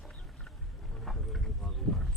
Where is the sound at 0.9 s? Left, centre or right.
Centre.